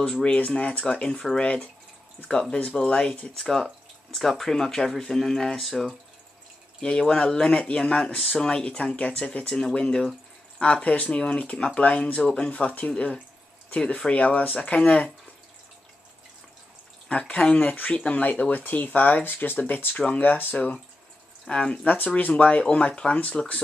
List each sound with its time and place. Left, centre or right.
0.0 s speech: left
3.3 s speech: centre
6.8 s speech: centre
9.5 s speech: centre
9.8 s speech: centre
12.2 s speech: centre
17.1 s speech: left
20.5 s speech: left
21.8 s speech: left
22.1 s speech: left